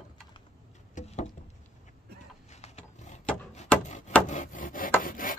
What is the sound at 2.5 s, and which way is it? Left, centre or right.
Mechanisms, left.